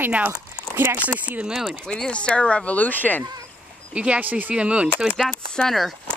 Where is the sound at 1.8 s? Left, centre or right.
Centre; by 3.2 s left.